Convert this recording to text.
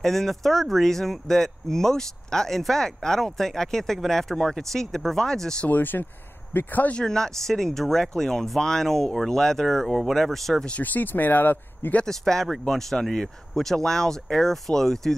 And then the third reason that most, in fact, I can't think of an aftermarket seat that provides this solution, because you're not sitting directly on vinyl or leather or whatever surface your seat's made out of, you got this fabric bunched under you, which allows airflow through.